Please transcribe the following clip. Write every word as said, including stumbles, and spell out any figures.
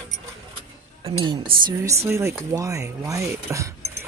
I mean, seriously, like, why? Why?